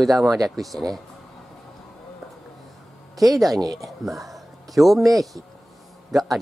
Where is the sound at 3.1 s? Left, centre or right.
Right.